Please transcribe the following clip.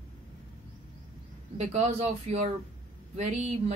Because of your very